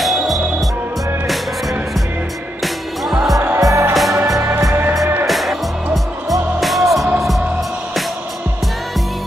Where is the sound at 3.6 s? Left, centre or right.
Right.